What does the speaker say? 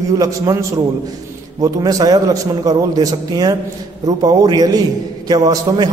You Lakshman's role. वो तुम्हें शायद लक्ष्मण का रोल दे सकती हैं। रूपा, ओ रियली, क्या वास्तव में?